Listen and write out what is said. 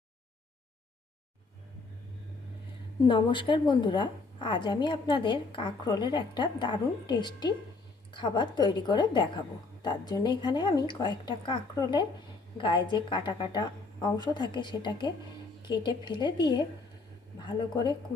নমস্কার বন্ধুরা, আজ আমি আপনাদের কাঁকরোলের একটা দারুণ টেস্টি খাবার তৈরি করে দেখাবো। তার জন্য এখানে আমি কয়েকটা কাঁকরোলের গায়ে যে কাটা কাটা অংশ থাকে সেটাকে কেটে ফেলে দিয়ে ভালো করে